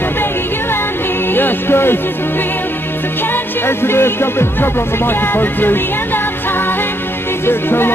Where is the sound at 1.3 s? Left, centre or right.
Left.